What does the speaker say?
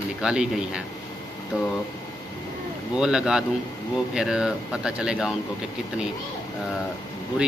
निकाली गई हैं, तो वो लगा दूँ, वो फिर पता चलेगा उनको कि कितनी बुरी।